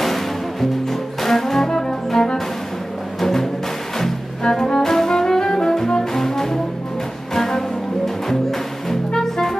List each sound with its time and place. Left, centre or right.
0.0 s music: centre
9.1 s music: centre